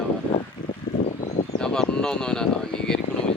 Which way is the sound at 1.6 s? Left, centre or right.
Centre.